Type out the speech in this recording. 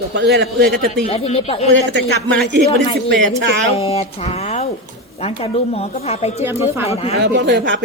ป้าเอื้อยแล้วป้าเอื้อยก็จะตี แล้วทีนี้ป้าเอื้อย ก็จะกลับมาอีกวันที่18เช้า 18เช้า หลังจากดูหมอก็พาไปเชื่อมเลยนะ เออพวกเธอพาไป